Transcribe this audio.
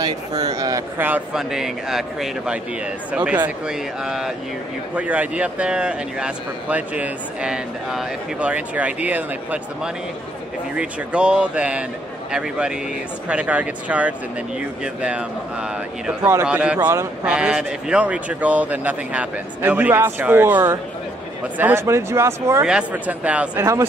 For crowdfunding creative ideas. So basically, you put your idea up there and you ask for pledges, and if people are into your idea, then they pledge the money. If you reach your goal, then everybody's credit card gets charged, and then you give them the product that you promised. And if you don't reach your goal, then nothing happens. Nobody gets charged. And you asked for What's that? How much money did you ask for? We asked for 10,000. And how much